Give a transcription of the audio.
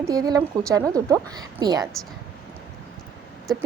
দিয়ে দিলাম কুচানো দুটো পেঁয়াজ। তো।